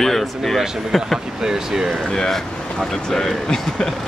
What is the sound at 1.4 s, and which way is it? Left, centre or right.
Speech, centre.